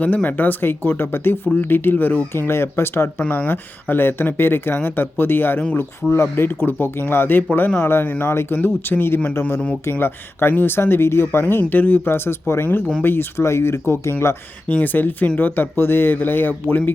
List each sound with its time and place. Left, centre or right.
0.0 s speech: left
2.5 s speech: left
3.2 s speech: left
5.7 s speech: left
14.7 s speech: left